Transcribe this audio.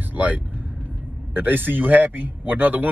Like, if they see you happy with another woman,